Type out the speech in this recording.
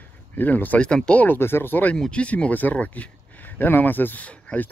Mírenlos, ahí están todos los becerros. Ahora hay muchísimo becerro aquí. Ya nada más esos. Ahí están.